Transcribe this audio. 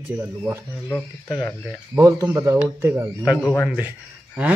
घालू बोल। लोग कितना घाल दे? बोल तुम बताओ, उठते घाल दे। तग्गो बंदे। हैं?